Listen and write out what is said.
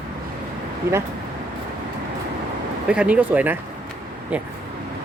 ดีนะ เฮ้ยคันนี้ก็สวยนะ เนี่ย